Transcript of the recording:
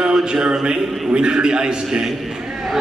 Jeremy, we need the Ice King.